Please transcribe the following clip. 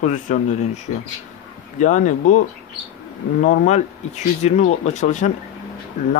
Pozisyonuna dönüşüyor. Yani bu normal 220 voltla çalışan.